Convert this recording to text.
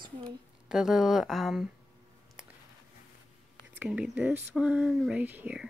The little, it's going to be this one right here.